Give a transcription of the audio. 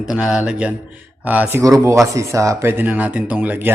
Ito nalalagyan. Siguro bukas is pwede na natin tong lagyan.